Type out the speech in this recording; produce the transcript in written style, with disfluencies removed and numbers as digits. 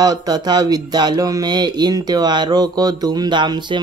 तथा विद्यालयों में इन त्योहारों को धूमधाम से।